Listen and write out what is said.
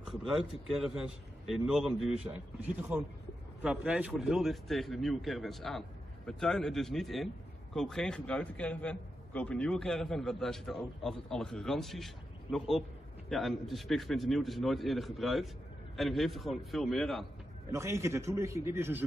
Gebruikte caravans enorm duur zijn. Je ziet er gewoon qua prijs gewoon heel dicht tegen de nieuwe caravans aan. Maar tuin er dus niet in. Koop geen gebruikte caravan. Koop een nieuwe caravan, want daar zitten ook altijd alle garanties nog op. Ja, en het is spiksplinternieuw, het is nooit eerder gebruikt. En u heeft er gewoon veel meer aan. En nog één keer ter toelichting, dit is dus een